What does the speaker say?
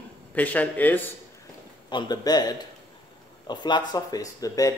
Patient is on the bed, a flat surface. The bed